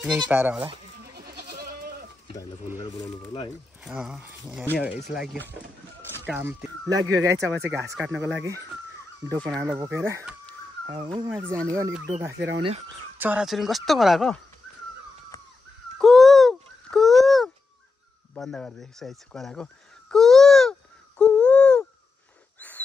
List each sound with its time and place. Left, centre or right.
0.3 s speech: centre
1.1 s goat: right
3.8 s speech: centre
12.3 s speech: right
13.2 s speech: centre
16.0 s a sound: centre
18.3 s speech: centre
21.2 s a sound: centre